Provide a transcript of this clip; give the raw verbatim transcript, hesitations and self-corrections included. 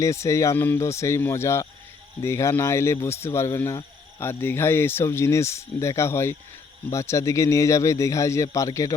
সেই আনন্দ, সেই মজা দীঘা না এলে বুঝতে পারবে না। আর দীঘায় এইসব জিনিস দেখা হয়, বাচ্চাদিকে নিয়ে যাবে দীঘায় যে পার্কেটা।